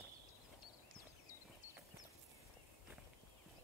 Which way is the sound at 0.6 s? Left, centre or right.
Left.